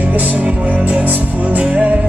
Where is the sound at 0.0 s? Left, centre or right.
Right.